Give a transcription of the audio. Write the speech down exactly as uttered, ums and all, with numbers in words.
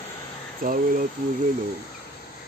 Cały lot murzynów.